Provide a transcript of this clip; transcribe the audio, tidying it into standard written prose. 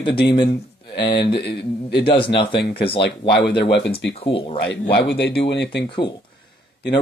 The demon, and it does nothing, because, like, why would their weapons be cool, right? Yeah. Why would they do anything cool? You know,